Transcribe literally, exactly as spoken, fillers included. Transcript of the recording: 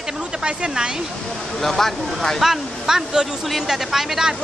แต่ไม่รู้จะไปเส้นไหน แล้วบ้านอยู่ไทย บ้านบ้านเกิดอยู่สุรินทร์แต่แต่ไปไม่ได้.